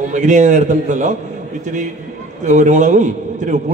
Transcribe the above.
മകിരി അങ്ങനെ എടുത്തിട്ടുണ്ടല്ലോ, ഇച്ചിരി കുരുമുളകും ഇച്ചിരി ഉപ്പും.